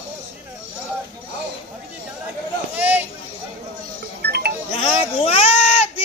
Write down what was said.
यहाँ घुमा।